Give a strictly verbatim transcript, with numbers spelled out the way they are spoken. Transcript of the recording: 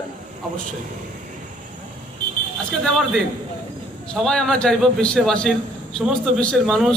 অবশ্যই আজকে দেওয়ার দিন, সবাই আমরা চাইব বিশ্ববাসীর সমস্ত বিশ্বের মানুষ।